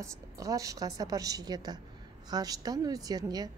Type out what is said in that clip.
Ғарышқа сапар шегеді. Ғарыштан өздеріне.